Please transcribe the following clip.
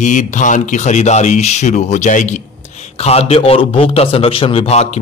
ही धान की खरीदारी शुरू हो जाएगी। खाद्य और उपभोक्ता संरक्षण विभाग की।